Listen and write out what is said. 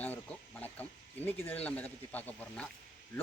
அனைவருக்கும் வணக்கம். இன்றைக்கி இந்த வீடியோவில் நம்ம எதை பற்றி பார்க்க போகிறோம்னா,